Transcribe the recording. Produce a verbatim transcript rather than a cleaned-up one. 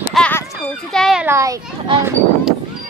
Uh, at school today, like um,